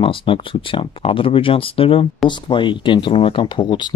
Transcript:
մասնակցությամբ։ Ադրբեջանցիները Մոսկվայի կենտրոնական փողոցներում։